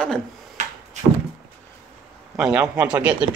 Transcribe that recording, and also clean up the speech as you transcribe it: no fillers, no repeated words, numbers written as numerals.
Hang on, once I get the